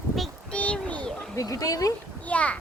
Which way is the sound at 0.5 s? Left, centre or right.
Left.